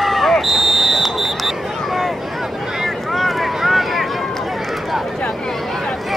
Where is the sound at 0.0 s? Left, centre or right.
Centre.